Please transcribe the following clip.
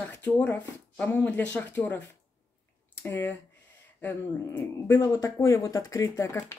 Шахтеров, по-моему, для шахтеров. Было вот такое вот открыто, как